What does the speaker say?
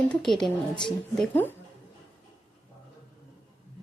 কিন্তু কেটে নিয়েছি, দেখুন।